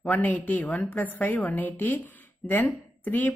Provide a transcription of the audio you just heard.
180, 1 plus 5 180. Then 3.